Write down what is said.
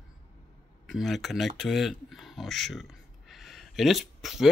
I'm gonna connect to it. Oh shoot. It is